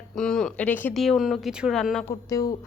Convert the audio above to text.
রেখে দিয়ে অন্য কিছু রান্না করতেও।